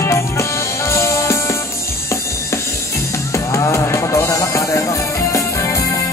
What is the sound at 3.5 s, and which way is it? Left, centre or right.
Music, left.